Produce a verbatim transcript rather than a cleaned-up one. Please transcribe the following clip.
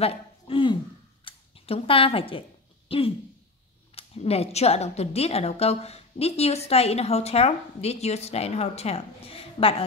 Vậy chúng ta phải để trợ động từ did ở đầu câu. Did you stay in a hotel? Did you stay in a hotel? Bạn ở.